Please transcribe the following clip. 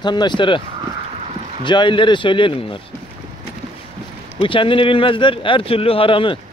Vatandaşlara, cahillere söyleyelim bunlar. Bu kendini bilmezler her türlü haramı.